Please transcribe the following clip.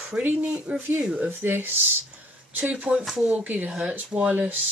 Pretty neat review of this 2.4 gigahertz wireless